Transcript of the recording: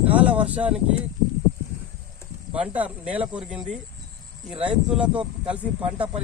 అకాల వర్షానికి పంట నేల కొరిగింది. ఈ రైతులతో కలిసి పంట.